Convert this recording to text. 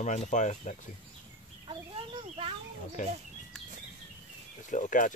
Around the fire, Lexi. I was going around. Okay. This little gadget.